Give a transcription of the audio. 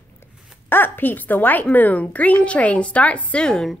Up peeps the white moon. Green train starts soon.